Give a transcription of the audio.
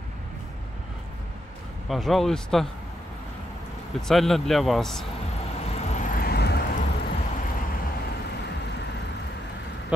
Пожалуйста, специально для вас.